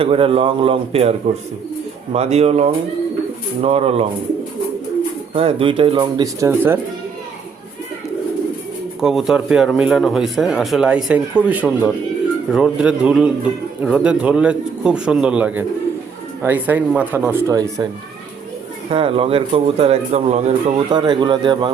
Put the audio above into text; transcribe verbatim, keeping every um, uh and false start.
করে long long pair করছি, মাদিও long, নরও long, হ্যাঁ, দুইটাই লং ডিস্টেন্সের কবুতর পেয়ার মিলানো হয়েছে। আসলে আইসাইন খুবই সুন্দর, রোদ্রে ধুল রোদে ধরলে খুব সুন্দর লাগে। আইসাইন মাথা নষ্ট আইসাইন। হ্যাঁ, লংয়ের কবুতর, একদম লংয়ের কবুতর, এগুলা দিয়ে।